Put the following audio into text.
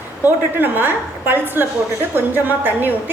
போட்டுட்டு நம்ம பல்ஸில் போட்டுட்டு கொஞ்சமாக தண்ணி ஊற்றி.